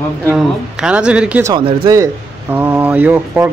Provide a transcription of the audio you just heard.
खाना चाहिँ फेरि के छ भन्दाखेरि चाहिँ यो पर्क।